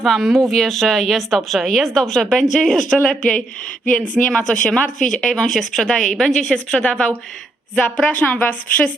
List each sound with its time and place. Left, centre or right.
0.0 s a woman's voice: centre
3.8 s a woman's voice: left
7.8 s a woman's voice: left